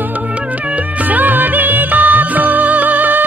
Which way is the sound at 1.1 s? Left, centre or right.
Right.